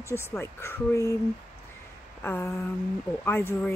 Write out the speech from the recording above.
Just like cream or ivory.